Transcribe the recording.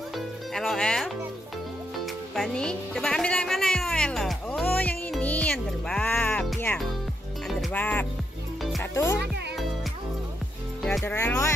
LOL. Bunny, coba ambil yang mana LOL? Oh, yang ini Underbab ya. Underbab. Satu. The other LOL.